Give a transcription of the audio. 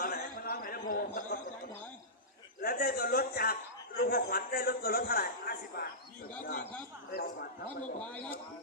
ไหน และได้ส่วนลดจากลุงพ่อขวัญได้ลดส่วนลดเท่าไหร่ 50 บาท วิ่งครับวิ่งครับ พร้อมลงพายครับ